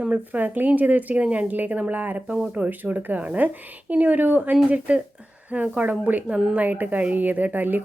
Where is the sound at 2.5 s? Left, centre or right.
Right.